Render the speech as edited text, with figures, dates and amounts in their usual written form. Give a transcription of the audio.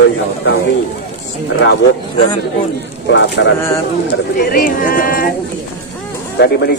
Sami rawuh wonten ing pelataran. Tadi.